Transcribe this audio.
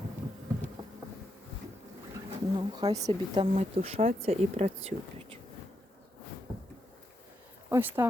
Ну, хай собі там метушаться і працюють. Ось так.